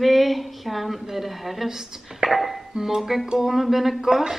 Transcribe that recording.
Twee gaan bij de herfstmokken komen binnenkort.